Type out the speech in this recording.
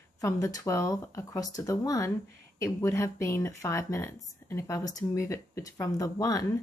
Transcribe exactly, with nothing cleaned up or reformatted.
From the twelve across to the one, it would have been five minutes. And if I was to move it from the one